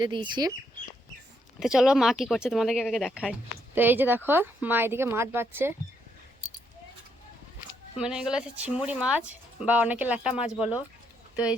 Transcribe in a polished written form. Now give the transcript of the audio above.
দিয়েছি। তো চলো মা কি করছে তোমাদেরকে আগে দেখাই। তো এই যে দেখো মা এদিকে মাছ বাচ্ছে, মানে এগুলো হচ্ছে ছিমুড়ি মাছ বা অনেকে লাট্টা মাছ বলো। তো এই।